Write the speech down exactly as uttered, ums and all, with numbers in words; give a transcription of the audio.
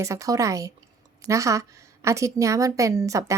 สักเท่าไหร่ นะคะ อาทิตย์นี้มันเป็นสัปดาห์